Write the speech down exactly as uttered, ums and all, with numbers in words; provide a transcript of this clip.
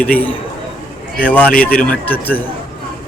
ദേവാലയ തിരുമുറ്റത്ത്.